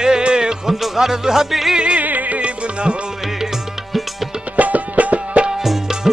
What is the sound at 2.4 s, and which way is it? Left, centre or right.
Music, right.